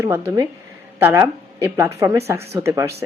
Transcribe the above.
মাধ্যমে তারা এই প্ল্যাটফর্মে সাকসেস হতে পারছে।